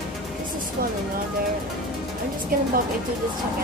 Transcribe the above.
This is one another. I'm just gonna bump into this.